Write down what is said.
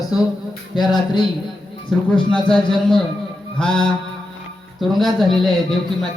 असतो. त्या रात्री श्रीकृष्णाचा जन्म हा तुरुंगात झालेला आहे. देवकी माते.